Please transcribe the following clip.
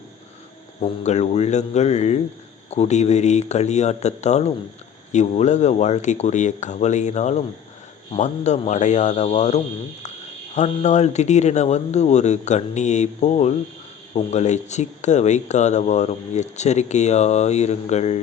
உங்கள் உள்ளங்கள் குடிவெறி களியாட்டத்தாலும் இவ்வுலக வாழ்க்கைக்குரிய கவலையினாலும் மந்தம் அடையாதவாறும் அந்நாள் திடீரென வந்து ஒரு கண்ணியைப் போல் உங்களை சிக்க வைக்காதவாறும் எச்சரிக்கையாயிருங்கள்.